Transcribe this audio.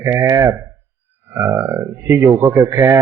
คบๆที่อยู่ก็แค